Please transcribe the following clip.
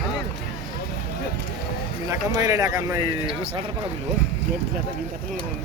Nakamma.